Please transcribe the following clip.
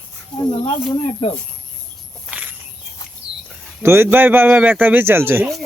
তৌহিদ ভাই বাবা একটা বেচ চলছে।